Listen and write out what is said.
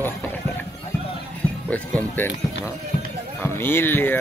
Pues contentos, ¿no? Familia.